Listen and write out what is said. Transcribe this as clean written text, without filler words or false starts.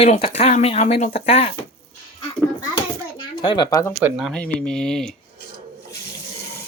ไม่ลงตะกร้าไม่เอาไม่ลงตะกร้า อ่ะป๊าป๊าไปเปิดน้ำ ใช่แบบป้าต้องเปิดน้ำให้มีมี